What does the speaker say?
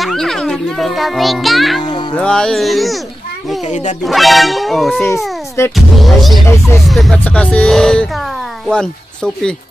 Pika pika. Ay, May kaedad din siya. Oh, si Step, ay si Step at saka si Juan, Sophie.